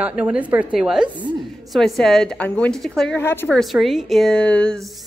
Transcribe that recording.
Not know when his birthday was. So I said, I'm going to declare your Hatchiversary is